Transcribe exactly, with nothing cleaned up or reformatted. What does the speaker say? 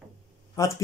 От.